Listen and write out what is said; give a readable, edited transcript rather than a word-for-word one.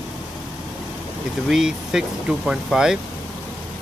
Is V6 2.5.